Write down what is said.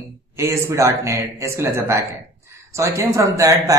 ASP.NET, SQL as a backend. So I came from that